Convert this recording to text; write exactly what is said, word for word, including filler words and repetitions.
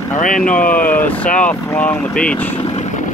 I ran uh, south along the beach.